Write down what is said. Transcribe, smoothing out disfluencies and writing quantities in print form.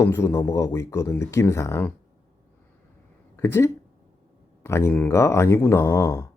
점수로 넘어가고 있거든, 느낌상. 그지? 아닌가? 아니구나.